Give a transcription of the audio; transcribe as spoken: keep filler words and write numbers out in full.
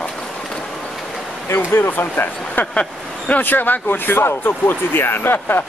È un vero fantasma. Non c'è manco un citofono. Fatto Quotidiano.